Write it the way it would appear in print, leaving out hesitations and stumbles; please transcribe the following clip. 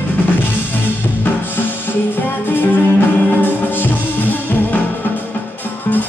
She got me drinking champagne.